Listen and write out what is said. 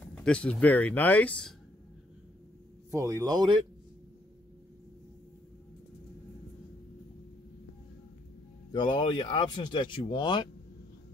This is very nice. Fully loaded. Got all your options that you want.